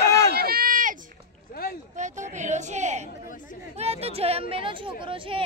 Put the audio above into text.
તો પેલો છે, ઓય, આ તો જયંબેનો છોકરો છે.